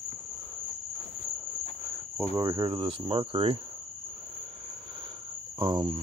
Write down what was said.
We'll go over here to this Mercury.